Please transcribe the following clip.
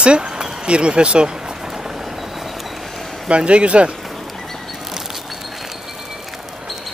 20 peso. Bence güzel.